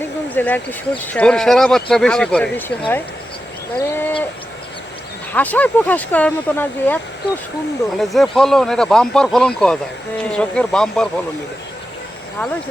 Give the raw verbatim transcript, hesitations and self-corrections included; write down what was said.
মানিকগঞ্জ জেলায় আর কি সরিষা সরিষার আবাদটা বেশি করে। আবাদটা বেশি হয়, মানে ভাষায় প্রকাশ করার মতো না যে এত সুন্দর। মানে যে ফলন, এটা বাম্পার ফলন পাওয়া যায়, হ্যাঁ। কৃষকের বাম্পার ফলন এটা। ভালো হয়েছে।